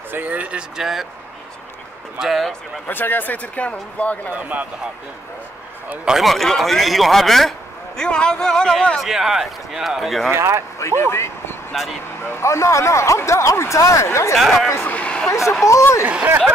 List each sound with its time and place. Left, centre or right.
0.1 s speech: right; by 1.0 s centre
2.1 s a man's voice: centre
2.9 s speech: left
4.3 s speech: right
6.0 s a man's voice: centre
9.0 s a man's voice: centre
10.3 s speech: right
10.8 s speech: left
11.7 s a man's voice: centre
12.2 s speech: left
14.9 s a sound: centre
15.6 s speech: left
16.0 s speech: centre